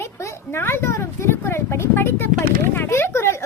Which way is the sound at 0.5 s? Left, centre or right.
Left.